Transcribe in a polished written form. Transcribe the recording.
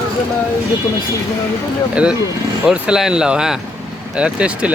ওর saline লাও, হ্যাঁ, এটা টেস্টি।